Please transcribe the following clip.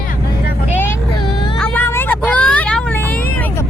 เองถือ เอาวางไว้กับพื้น เลี้ยว